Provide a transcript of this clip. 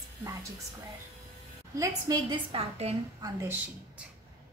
Magic square. Let's make this pattern on this sheet.